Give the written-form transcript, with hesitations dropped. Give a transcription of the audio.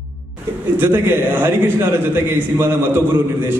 ಜೊತೆಗೆ ಹರಿಕೃಷ್ಣ ಅವರ ಜೊತೆಗೆ ಈ ಸಿನಿಮಾದ ಮತ್ತೊಬ್ಬರು ನಿರ್ದೇಶಕ.